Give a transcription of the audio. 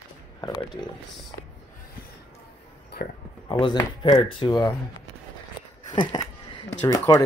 How do I do this? Crap. I wasn't prepared to record.